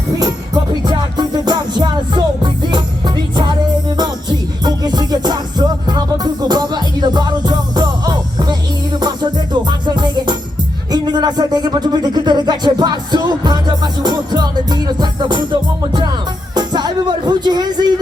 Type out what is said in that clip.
커피 작두들 감시하는 소비디 네 차례는 없지. 고개 숙여 착석 한번 두고 봐봐. 이게 바로 정석. 내 이름 마셔대도 항상 내게 있는 건 항상 내게 준비된 그대를 같이 박수 한잔 마시고부터 내 뒤로 싹 다 붙어. One more time. 자, everybody put your hands in.